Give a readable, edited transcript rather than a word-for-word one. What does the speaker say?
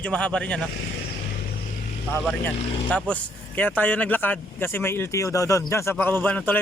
Medyo mahaba rin yan, no? Mahaba rin yan. Tapos, kaya tayo naglakad kasi may LTO daw doon. Diyan sa pakababa ng tulay.